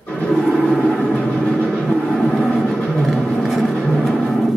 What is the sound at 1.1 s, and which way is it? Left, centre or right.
Music, centre.